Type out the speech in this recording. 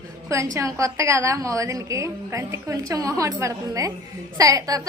కొంచెం కొత్త కదా మా వదినకి, కొంచెం మొహమాట పడుతుంది. సరే.